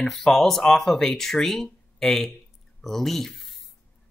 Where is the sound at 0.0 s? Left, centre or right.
Centre.